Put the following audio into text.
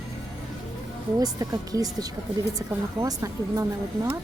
Ось така кісточка, подивіться, яка вона класна, і вона не одна.